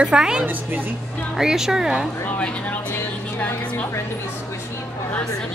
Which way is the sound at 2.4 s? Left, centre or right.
Left.